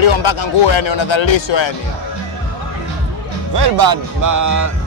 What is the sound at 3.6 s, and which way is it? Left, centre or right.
Speech, right.